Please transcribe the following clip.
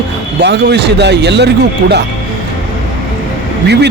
ಭಾಗವಹಿಸಿದ ಎಲ್ಲರಿಗೂ ಕೂಡ ವಿವಿಧ.